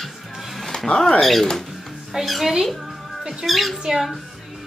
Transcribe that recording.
Hi. Are you ready? Put your wings down.